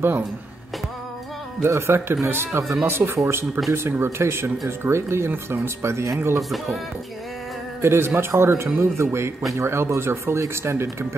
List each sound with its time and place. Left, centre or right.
1.6 s speech: right
3.0 s speech: right
3.3 s speech: right
7.8 s speech: right
8.3 s a man's voice: right